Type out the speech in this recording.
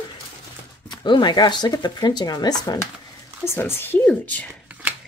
Oh my gosh, look at the printing on this one. This one's huge.